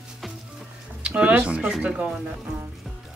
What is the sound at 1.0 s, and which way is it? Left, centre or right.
Speech, right.